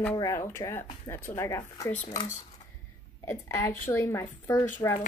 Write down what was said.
Rattletrap. That's what I got for Christmas. It's actually my first rattle.